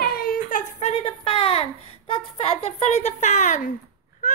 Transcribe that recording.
That's Freddie the Fan. That's Freddie the Fan.